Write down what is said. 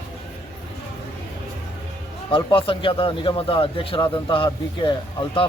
ಅಲ್ಪಸಂಖ್ಯಾತ ನಿಗಮದ ಅಧ್ಯಕ್ಷರಾದಂತಹ BK Altaf.